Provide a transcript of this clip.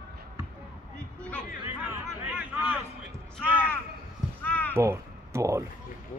Ball, ball.